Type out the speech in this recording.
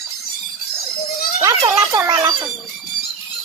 নাচো নাচো মা, নাচো।